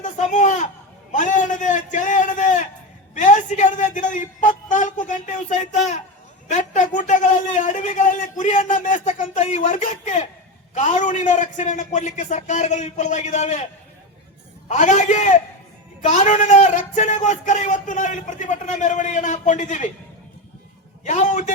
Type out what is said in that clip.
ಸಮೂಹ ಮಳೆ ಅನ್ನದೆ, ಚಳಿ ಅನ್ನದೆ, ಬೇಸಿಗೆ ಅನ್ನದೆ, ದಿನದ 24 ಗಂಟೆಯೂ ಸಹಿತ ಬೆಟ್ಟ ಗುಡ್ಡಗಳಲ್ಲಿ, ಅಡವಿಗಳಲ್ಲಿ ಕುರಿಯನ್ನ ಮೇಯಿಸ್ತಕ್ಕಂತ ಈ ವರ್ಗಕ್ಕೆ ಕಾನೂನಿನ ರಕ್ಷಣೆಯನ್ನು ಕೊಡ್ಲಿಕ್ಕೆ ಸರ್ಕಾರಗಳು ವಿಫಲವಾಗಿದ್ದಾವೆ. ಹಾಗಾಗಿ ಕಾನೂನಿನ ರಕ್ಷಣೆಗೋಸ್ಕರ ಇವತ್ತು ನಾವಿಲ್ಲಿ ಪ್ರತಿಭಟನಾ ಮೆರವಣಿಗೆಯನ್ನು ಹಾಕೊಂಡಿದ್ದೀವಿ. ಯಾವ ಉದ್ದೇಶ?